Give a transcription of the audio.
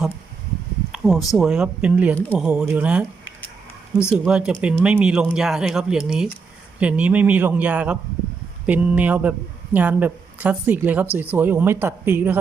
ครับ โอ้สวยครับเป็นเหรียญโอ้โหเดี๋ยวนะ รู้สึกว่าจะเป็นไม่มีลงยาด้วยครับเหรียญนี้ เหรียญนี้ไม่มีลงยาครับ เป็นแนวแบบงานแบบคลาสสิกเลยครับสวยๆโอ้ไม่ตัดปีกด้วยครับ